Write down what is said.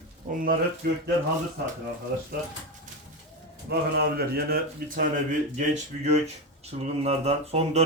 Onlar hep gökler hazır zaten arkadaşlar. Bakın abiler, yine bir tane bir genç bir gök çılgınlardan son 4.